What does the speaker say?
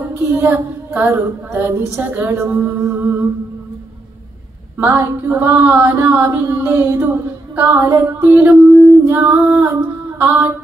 കറുത്ത നിശകളും മായ്ക്കുവാനാവില്ലേതു കാലത്തിലും ഞാൻ.